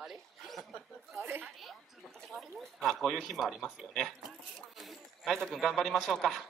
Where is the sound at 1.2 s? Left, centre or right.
Right.